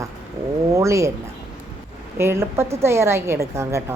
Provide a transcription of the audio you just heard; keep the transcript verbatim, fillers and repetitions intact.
ഓളി തന്നെ. എളുപ്പത്തിൽ തയ്യാറാക്കി എടുക്കാം കേട്ടോ.